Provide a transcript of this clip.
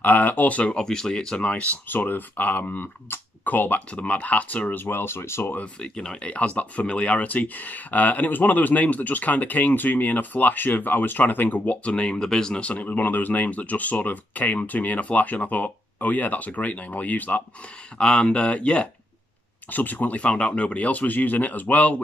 Also, obviously, it's a nice sort of callback to the Mad Hatter as well, so it sort of, you know, it has that familiarity. And it was one of those names that just kind of came to me in a flash of, I was trying to think of what to name the business, and it was one of those names that just sort of came to me in a flash, and I thought, oh yeah, that's a great name, I'll use that. And yeah, subsequently found out nobody else was using it as well.